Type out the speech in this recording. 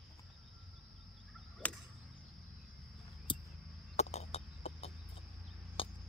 (no speech)